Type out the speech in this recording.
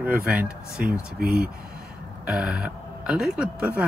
Event seems to be a little above